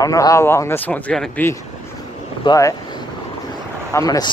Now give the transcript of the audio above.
I don't know how long this one's gonna be, but I'm gonna